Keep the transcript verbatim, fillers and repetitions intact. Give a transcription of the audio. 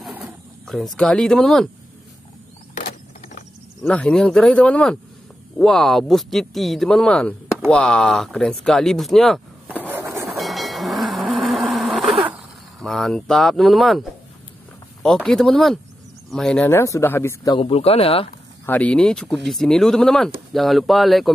Keren sekali teman-teman. Nah, ini yang terakhir teman-teman. Wah, bus G T teman-teman. Wah, keren sekali busnya. Mantap teman-teman. Oke teman-teman, mainannya sudah habis kita kumpulkan ya. Hari ini cukup di sini dulu teman-teman. Jangan lupa like, komen.